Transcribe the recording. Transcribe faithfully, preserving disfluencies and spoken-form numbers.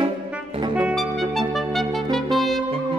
(no speech)